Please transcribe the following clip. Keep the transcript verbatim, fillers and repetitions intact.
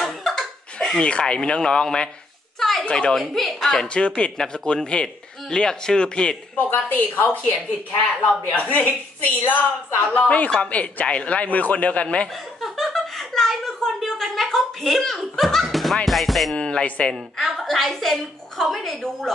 มีใครมีน้องๆไหม ใช่ที่ เคยโดน เขาเขียนผิดอ่ะ เขียนชื่อผิดนามสกุลผิด เรียกชื่อผิด ปกติเขาเขียนผิดแค่รอบเดียวนี่สี่รอบสามรอบ ไม่มีความเอะใจลายมือคนเดียวกันไหม ลายมือคนเดียวกันไหมเขาพิมพ์ ไม่ลายเซ็นลายเซ็น เอาลายเซ็นเขาไม่ได้ดูหรอ